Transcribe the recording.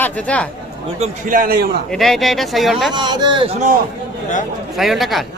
চাচা ওরকম খিলা নাই আমরা। এটা এটা এটা সাইওয়ালটা, সাইওয়ালটা কার?